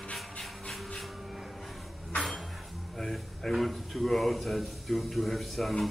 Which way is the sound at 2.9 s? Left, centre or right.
Centre.